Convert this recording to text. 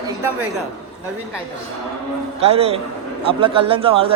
एकदम वेगळं, नवीन काहीतरी. काय रे, आपला कल्याणचा महाराज.